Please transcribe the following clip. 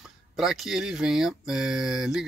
para que ele venha ligar.